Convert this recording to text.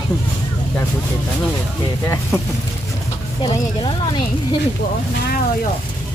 Cha của chị tao nó ok thế. Giờ là nhà cho nó lo này của nào rồi.